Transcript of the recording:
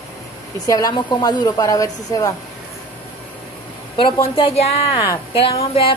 Y si hablamos con Maduro para ver si se va. Pero ponte allá, que la vamos a enviar.